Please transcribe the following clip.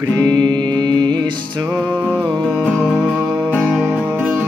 Cristo.